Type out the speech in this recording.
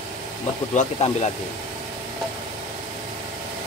Nomor kedua kita ambil lagi.